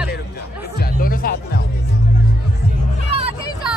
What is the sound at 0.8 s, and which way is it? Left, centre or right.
Music, left.